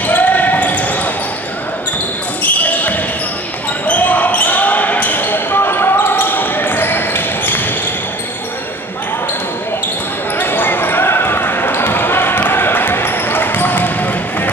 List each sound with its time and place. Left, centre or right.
0.0 s basketball bounce: left
2.4 s basketball bounce: left
10.3 s basketball bounce: left